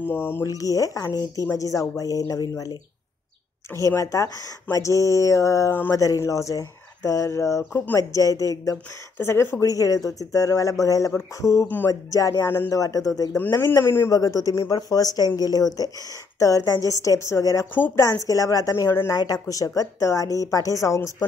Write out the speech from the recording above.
मुलगी आहे आणि ती माझी जाऊबाई आहे नवीनवाले. हे मग आता माझे mother in lodge आहे. तर खूप मज्जा येते एकदम. तर सगळे फुगडी खेळत होते, तर मला बघायला पण खूप मज्जा आणि आनंद वाटत होतो एकदम. नवीन नवीन मी बघत होते, मी पण फर्स्ट टाईम गेले होते. तर त्यांचे स्टेप्स वगैरे खूप डान्स केला, पण आता मी एवढं नाही टाकू शकत. आणि पाठे सॉंग्स पण.